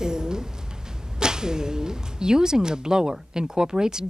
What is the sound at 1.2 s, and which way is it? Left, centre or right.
Speech, right.